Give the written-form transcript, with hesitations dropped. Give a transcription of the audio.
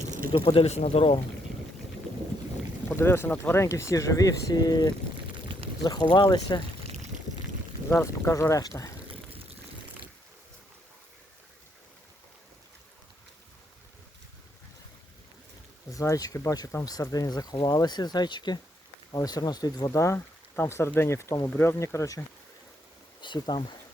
Йду подивлюся на дорогу. Подивився на тваринки, всі живі, всі заховалися. Зараз покажу решта. Зайчики, бачу, там в середині заховалися зайчики, але все одно стоїть вода. Там в середині, в тому бревні, коротше. Всі там.